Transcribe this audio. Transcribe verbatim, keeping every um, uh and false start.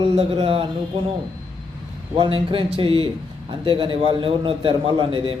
దగ్గర నువ్వు కొను, వాళ్ళని ఎంకరేజ్ చెయ్యి. అంతేగాని వాళ్ళని ఎవరినో తెరమల్ల అనేది.